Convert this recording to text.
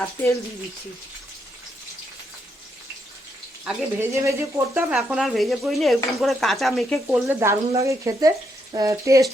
আর তেল দিয়ে দিচ্ছি। আগে ভেজে ভেজে করতাম, এখন আর ভেজে করিনি, এরকম করে কাঁচা মেখে করলে দারুণ লাগে খেতে, টেস্ট।